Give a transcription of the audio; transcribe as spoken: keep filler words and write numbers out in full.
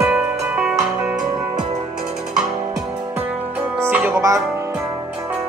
Xin chào các bác.